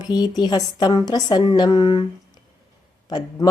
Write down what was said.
भीतिहस्तं प्रसन्नं।